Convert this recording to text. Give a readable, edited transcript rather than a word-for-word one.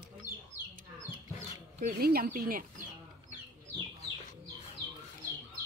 ព្រឹកនេះញ៉ាំ2នាក់។